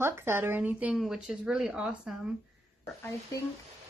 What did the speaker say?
Pluck that or anything, which is really awesome. I think.